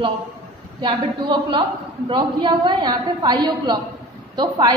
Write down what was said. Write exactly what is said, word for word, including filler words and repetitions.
तो यहाँ पे to O clock draw किया हुआ है, यहाँ पे फाइव ओ क्लॉक, तो फाइव।